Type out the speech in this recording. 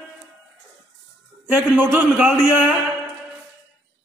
एक नोटिस निकाल दिया है।